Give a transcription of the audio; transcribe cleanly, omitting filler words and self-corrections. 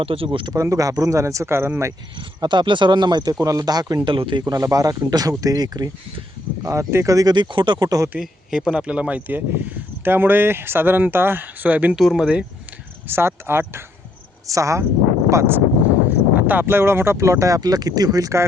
महत्त्वाची गोष्ट, परंतु घाबरून जाण्याचं कारण नाही. आता आपल्या सर्वांना माहिती आहे, कोणाला 10 क्विंटल होते, कोणाला 12 क्विंटल होते एकरी. ते कधी कधी खोटं खोटं होते, हे पण आपल्याला माहिती आहे. त्यामुळे साधारणतः सोयाबीन तूरमध्ये 7, 8, 6, 5. आता आपला एवढा मोठा प्लॉट आहे, आपल्याला किती होईल काय?